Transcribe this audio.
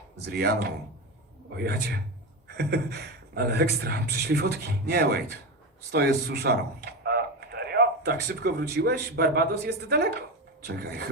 Z Rihanną. O jacie. Ale ekstra, przyślij fotki. Nie, Wade. Stoję z suszarą. A serio? Tak szybko wróciłeś? Barbados jest daleko. Czekaj,